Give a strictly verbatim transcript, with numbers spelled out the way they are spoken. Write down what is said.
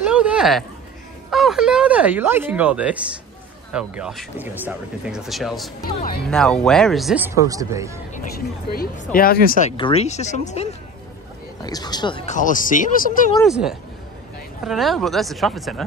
Hello there. Oh, hello there. You liking all this? Oh gosh, he's gonna start ripping things off the shelves. Now, where is this supposed to be? Greece? Yeah, I was gonna say like Greece or something. Like it's supposed to be like the Colosseum or something? What is it? I don't know, but there's the Trafford Centre.